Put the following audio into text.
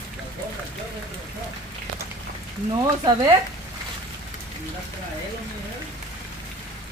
No, ¿sabes?